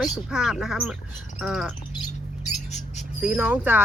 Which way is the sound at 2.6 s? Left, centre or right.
Left.